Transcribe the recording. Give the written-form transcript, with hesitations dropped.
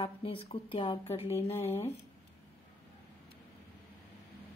आपने इसको तैयार कर लेना है।